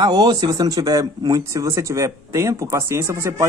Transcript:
Ou se você não tiver muito, se você tiver tempo, paciência, você pode